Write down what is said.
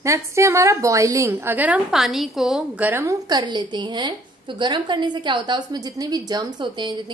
Next है हमारा boiling. अगर हम पानी को गर्म कर लेते हैं तो गर्म करने से क्या होता है, उसमें जितने भी जर्म्स होते हैं, जितने